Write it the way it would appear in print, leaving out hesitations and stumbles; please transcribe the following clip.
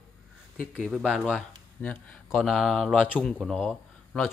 Thiết kế với ba loa nhé. Còn loa chung của nó, loa.